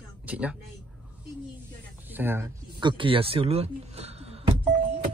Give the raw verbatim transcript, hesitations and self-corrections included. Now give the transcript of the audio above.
Chị nhá. Xe cực kỳ là siêu lướt.